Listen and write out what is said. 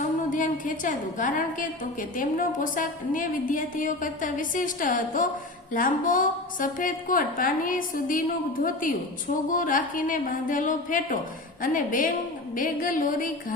સૌનું ધ્યાન ખેંચાતું, કારણ કે તો કે તેમનો પોશાક અન્ય વિદ્યાર્થીઓ કરતાં વિશિષ્ટ હતો. લાંબો સફેદ કોટ, પાની સુધીનું ધોતિયું, છોગો રાખીને બાંધેલો ફેટો અને બેંગલોરી.